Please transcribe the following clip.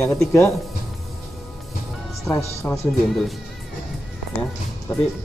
Yang ketiga, stres karena sering dihandle ya. Tapi